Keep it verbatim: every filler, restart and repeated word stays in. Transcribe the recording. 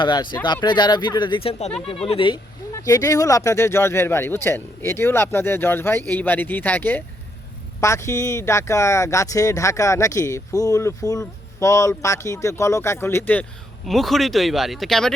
আসছে। তো আপনারা যারা ভিডিওটা দেখছেন তাদেরকে বলে দিই, এটাই হলো আপনাদের জর্জ ভাইয়ের বাড়ি, বুঝছেন? এটি হলো আপনাদের জর্জ ভাই, এই বাড়িতেই থাকে। পাখি ডাকা, গাছে ঢাকা, নাকি ফুল ফুল ফল পাখিতে কলকাকলিতে মুখরিত এই বাড়ি। তো ক্যামেরা।